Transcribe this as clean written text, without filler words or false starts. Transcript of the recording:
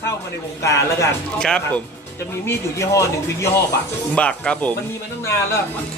เข้ามาในวงการแล้วกัน ครับผม จะมีมีดอยู่ยี่ห้อหนึ่งคือยี่ห้อบัก บักครับผม มันมีมาตั้งนานแล้ว